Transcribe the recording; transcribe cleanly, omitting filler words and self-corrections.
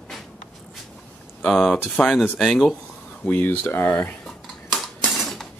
To find this angle, we used our